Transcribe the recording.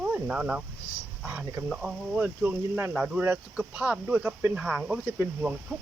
ยหนาวหนาว นี่ครับเนาะโอ้ยช่วงนี้หน้าหนาวดูแลสุขภาพด้วยครับเป็นห่างก็ไม่ใช่เป็นห่วงทุก